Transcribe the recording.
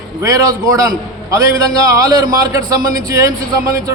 వేరోజ్ godown, అదేవిధంగా Aleru market సంబంధించి ఏఎంసీకి సంబంధించిన.